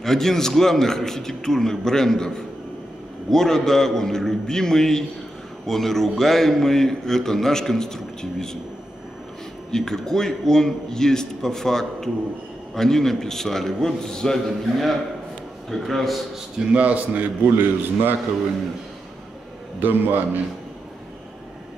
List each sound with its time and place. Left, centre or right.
0.0 s a man's voice: centre
9.7 s a man's voice: centre
16.5 s a man's voice: right
19.8 s a man's voice: right